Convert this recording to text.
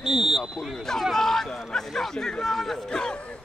Y'all pulling that shit.